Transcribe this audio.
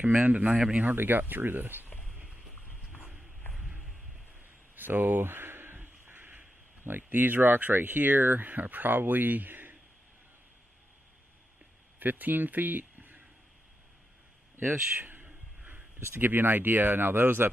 Recommend, and I haven't even hardly got through this. So like these rocks right here are probably 15 feet ish, just to give you an idea. Now those up